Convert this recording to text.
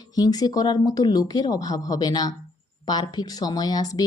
হিংসে করার মতো লোকের অভাব হবে না। পারফেক্ট সময় আসবে।